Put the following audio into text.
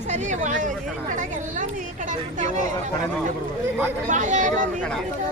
ಸರಿ, ಈ ಕಡೆಗೆಲ್ಲ ಈ ಕಡೆ.